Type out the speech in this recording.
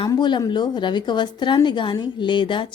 తాంబూలంలో రవిక వస్త్రాన్ని గాని లేదా